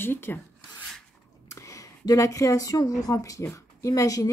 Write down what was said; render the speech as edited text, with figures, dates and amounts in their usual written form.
De la création vous remplir. Imaginez.